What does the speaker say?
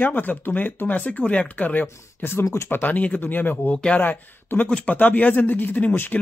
क्या मतलब तुम ऐसे क्यों रिएक्ट कर रहे हो जैसे तुम्हें कुछ पता नहीं है कि दुनिया में हो क्या रहा है? तुम्हें कुछ पता भी है जिंदगी कितनी मुश्किल?